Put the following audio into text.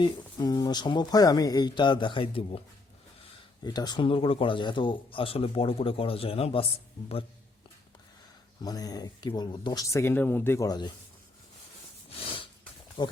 সম্ভব হয় আমি এইটা দেখাই দেব। এটা সুন্দর করে করা যায়, এত আসলে বড় করে করা যায় না, বাস বাট মানে কি বলবো, 10 সেকেন্ডের মধ্যেই করা যায়। ওকে।